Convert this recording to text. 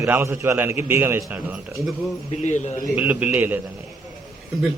గ్రామ సచివాలయానికి బీగం వేసినాడు అంటారు. ఎందుకు? బిల్లు వేయలేదని.